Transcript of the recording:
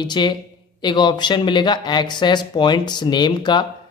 नीचे एक ऑप्शन मिलेगा access points name का।